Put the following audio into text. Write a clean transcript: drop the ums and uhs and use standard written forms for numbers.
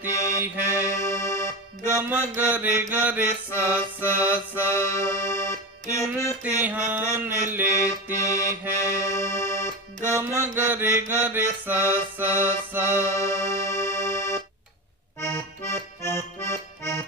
है। गम गरे गरे सा सा सा इम्तिहान लेती है। गम गरे गरे सा सा सा।